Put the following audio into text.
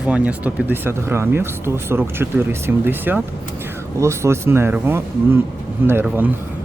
Ваня 150 грамів, 144,70. Лосось нерван.